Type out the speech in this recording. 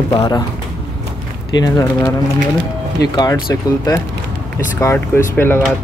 12 3012 number है। ये card से खुलता है, इस कार्ड को इस पे लगा।